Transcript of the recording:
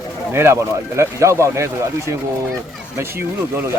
နဲတာပေါ့နော်။ရောက်ပေါက်နဲဆိုတော့အလှူရှင်ကိုမရှိဘူးလို့ပြောလို့ရ။